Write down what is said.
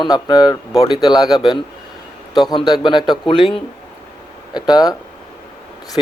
আপনার বডিতে লাগাবেন তখন দেখবেন একটা কুলিং একটা।